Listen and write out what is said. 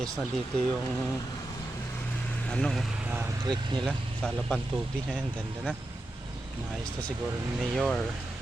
Ayos na dito yung creek nila sa Alapan Tubi. Ayan, ganda na. Maayos na siguro ni Mayor.